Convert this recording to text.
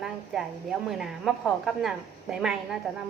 ลังใจ เดี๋ยวมื้อหน้ามาพ้อกับน้ำได้ใหม่เนาะจ้ะเนาะ